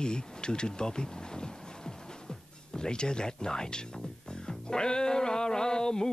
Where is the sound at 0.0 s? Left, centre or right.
Left.